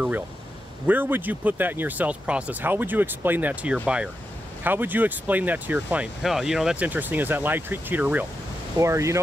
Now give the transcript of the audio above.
Real? Where would you put that in your sales process? How would you explain that to your buyer? How would you explain that to your client? Oh, you know, that's interesting. Is that lie, cheat, or real? Or, you know